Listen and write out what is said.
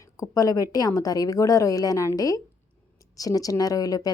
కుప్పలు పెట్టి అమ్ముతారు. ఇవి కూడా రొయ్యలేనండి. చిన్న చిన్న రొయ్యలు.